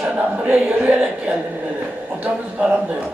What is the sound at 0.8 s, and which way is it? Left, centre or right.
A man's voice, centre.